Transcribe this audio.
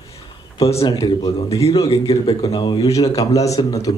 Personality ಇರ್ಬೋದು, ಒಂದು ಹೀರೋಗೆ ಹೆಂಗಿರಬೇಕು. ನಾವು ಯೂಶ್ವಲಿ ಕಮಲಾಸನ್ನ ತುಂಬ.